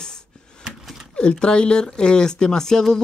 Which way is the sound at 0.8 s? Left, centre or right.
Centre.